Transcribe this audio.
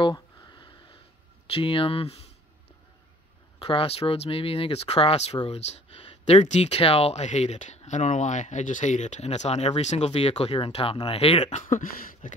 GM Crossroads, maybe? I think it's Crossroads. Their decal, I hate it. I don't know why. I just hate it. And it's on every single vehicle here in town, and I hate it. Like,